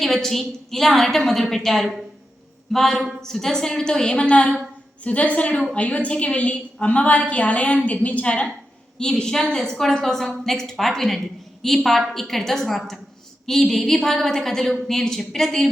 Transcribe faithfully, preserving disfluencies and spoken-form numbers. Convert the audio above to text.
వచ్చి ఇలా అనటం మొదలుపెట్టారు. వారు సుదర్శనుడితో ఏమన్నారు? సుదర్శనుడు అయోధ్యకి వెళ్ళి అమ్మవారికి ఆలయాన్ని నిర్మించారా? ఈ విషయాలు తెలుసుకోవడం కోసం నెక్స్ట్ పార్ట్ వినండి. ఈ పార్ట్ ఇక్కడితో సమాప్తం. ఈ దేవీ భాగవత కథలు నేను చెప్పిన తీరు.